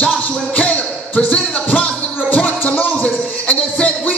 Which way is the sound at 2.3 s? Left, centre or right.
Left.